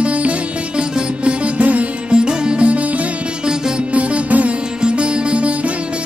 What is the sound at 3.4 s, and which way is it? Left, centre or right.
Music, centre.